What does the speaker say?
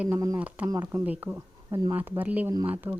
ನಮ್ಮನ್ನು ಅರ್ಥ ಮಾಡ್ಕೊಬೇಕು. ಒಂದು ಮಾತು ಬರಲಿ, ಒಂದು ಮಾತು.